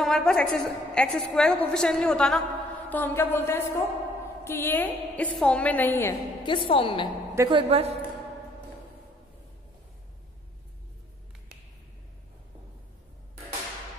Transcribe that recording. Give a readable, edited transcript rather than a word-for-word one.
हमारे पास x square का coefficient नहीं होता ना, तो हम क्या बोलते हैं इसको कि ये इस फॉर्म में नहीं है। किस फॉर्म में, देखो एक बार।